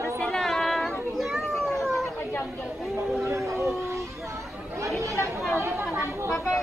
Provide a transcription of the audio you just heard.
Ito sila.